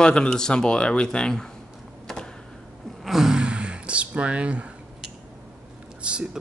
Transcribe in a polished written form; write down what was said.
I'm not going to disassemble everything. Spring. Let's see the